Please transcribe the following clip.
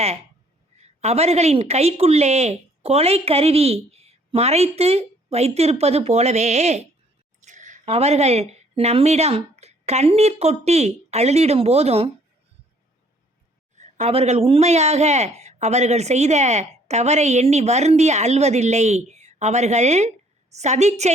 அவர்களின் கைக்குள்ளே கொலை கருவி மறைத்து வைத்திருப்பது போலவே, அவர்கள் நம்மிடம் கண்ணீர் கொட்டி அழுதிடும் போதும் அவர்கள் உண்மையாக அவர்கள் செய்த தவறை எண்ணி வருந்தி அழுவதில்லை. அவர்கள் சதி.